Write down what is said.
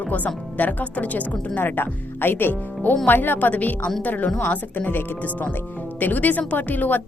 కోసం దరఖాస్తులు చేసుకుంటున్నారట. అయితే ఓ మహిళా పదవి అందరిలోనూ ఆసక్తిని రేకెత్తిస్తోంది. తెలుగుదేశం పార్టీలో.